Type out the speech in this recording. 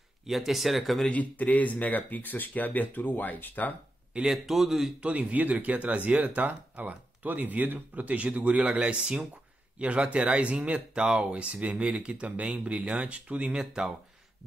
E a terceira câmera de 13 megapixels, que é a abertura wide, tá? Ele é todo em vidro aqui a traseira, tá? Olha lá, todo em vidro, protegido Gorilla Glass 5 e as laterais em metal. Esse vermelho aqui também brilhante, tudo em metal.